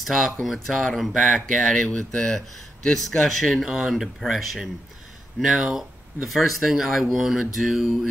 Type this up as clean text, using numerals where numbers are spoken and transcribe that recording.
Talking with Todd. I'm back at it with the discussion on depression. Now, the first thing I want to do